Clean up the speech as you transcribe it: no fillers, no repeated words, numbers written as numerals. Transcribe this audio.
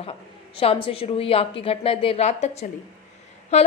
रहा। शाम से शुरू हुई आग की घटना देर रात तक चली।